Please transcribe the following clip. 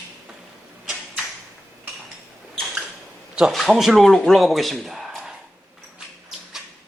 자, 사무실로 올라가 보겠습니다.